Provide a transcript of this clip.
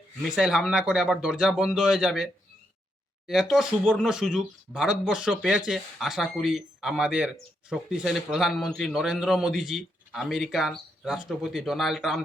Missile হামলা করে আবার দরজা বন্ধ হয়ে যাবে। এত সুবর্ণ সুযোগ ভারতবর্ষ পেয়েছে। আশা করি আমাদের শক্তিশালী প্রধানমন্ত্রী নরেন্দ্র মোদীজি আমেরিকান রাষ্ট্রপতি ডোনাল্ড ট্রাম্প।